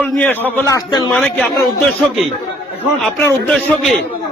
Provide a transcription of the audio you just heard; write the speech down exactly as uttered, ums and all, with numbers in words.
নিয়ে সকলে আসতেন মানে কি? আপনার উদ্দেশ্য কি? আপনার উদ্দেশ্য কি?